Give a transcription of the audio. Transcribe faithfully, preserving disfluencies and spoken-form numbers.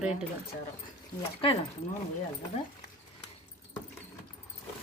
సపరేట్గా. వచ్చారు. ఈ ఒక్క నూనె పోయాలి కదా.